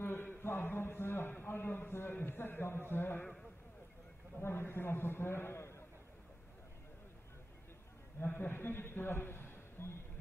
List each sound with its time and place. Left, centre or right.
0.0 s a man's voice: left
4.4 s a man's voice: left
8.2 s a man's voice: left